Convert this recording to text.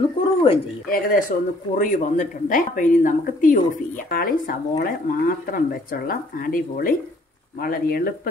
ഒന്ന് കുറുകുകയും ചെയ്യും. ഏകദേശം ഒന്ന് കുറുകി വന്നിട്ടുണ്ട്. അപ്പോൾ ഇനി നമുക്ക് തീ ഓഫ് ചെയ്യാം. തക്കാളി സവോള മാത്രം വെച്ചുള്ള അടിപൊളി വളരെ എളുപ്പ.